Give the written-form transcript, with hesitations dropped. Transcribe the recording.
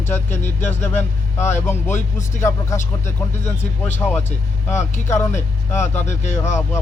পঞ্চায়েতকে নির্দেশ দেবেন এবং বই পুস্তিকা প্রকাশ করতে কন্টিনজেন্সির পয়সাও আছে, কী কারণে তাদেরকে?